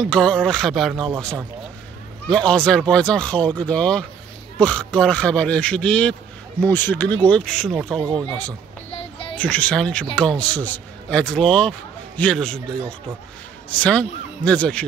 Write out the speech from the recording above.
Qara xəbərini alasan. Və Azərbaycan xalqı da bu qara xəbəri eşidib, musiqini qoyub düşsün ortalığa oynasın. Çünki sənin kimi qansız, əclaf yer üzündə yoxdur. Sən necə ki